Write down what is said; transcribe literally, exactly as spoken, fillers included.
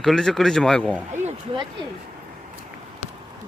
걸리적거리지 말고. 알려줘야지.